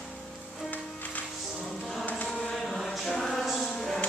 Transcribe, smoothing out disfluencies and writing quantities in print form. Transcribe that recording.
Sometimes when I chance to